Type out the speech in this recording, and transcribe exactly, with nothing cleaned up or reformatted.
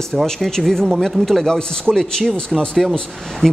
Eu acho que a gente vive um momento muito legal. Esses coletivos que nós temos em